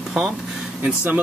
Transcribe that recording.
pump, and some of